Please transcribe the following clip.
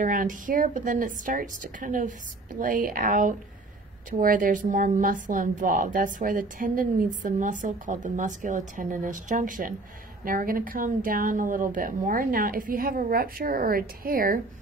Around here, but then it starts to kind of splay out to where there's more muscle involved. That's where the tendon meets the muscle, called the musculotendinous junction. Now we're going to come down a little bit more. Now, if you have a rupture or a tear,